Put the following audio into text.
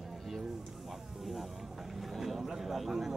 Iya, waktu.